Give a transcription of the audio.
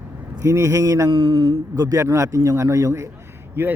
Hinihingi ng gobyerno natin yung ano, yung US.